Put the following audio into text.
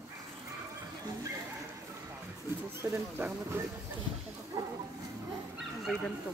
Zase jdem tamhle tudy. Obejdem to.